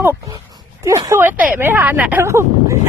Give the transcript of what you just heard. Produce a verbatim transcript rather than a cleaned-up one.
ก ที่ไว้เตะไม่ทันอ่ะลูก